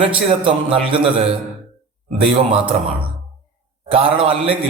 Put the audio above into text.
സുരക്ഷിതത്വം നൽകുന്നത് ദൈവം മാത്രമാണ്. കാരണം അല്ലെങ്കിൽ